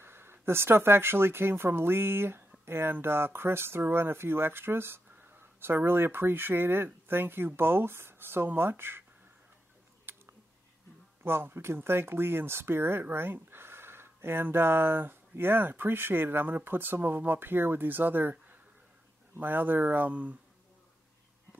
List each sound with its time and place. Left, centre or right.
0.0 s speech: right
11.2 s speech: right
19.3 s speech: right